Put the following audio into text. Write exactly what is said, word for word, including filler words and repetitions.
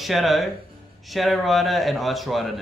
Shadow, Shadow Rider and Ice Rider.